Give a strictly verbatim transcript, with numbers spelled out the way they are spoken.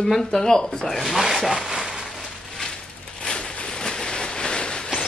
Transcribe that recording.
Som inte rör sig en massa.